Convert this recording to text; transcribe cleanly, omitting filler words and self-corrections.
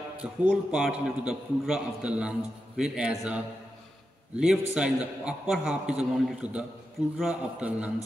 The whole part related to the pleura of the lungs, whereas the left side, the upper half is only to the pleura of the lungs.